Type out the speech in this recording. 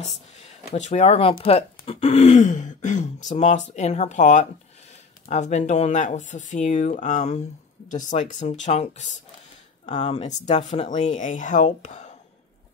Which we are going to put some moss in her pot. I've been doing that with a few, just like some chunks. It's definitely a help.